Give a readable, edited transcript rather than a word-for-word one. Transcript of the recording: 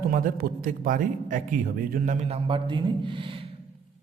তোমাদের প্রত্যেকবারই একই হবে, এই জন্য আমি নাম্বার দিইনি।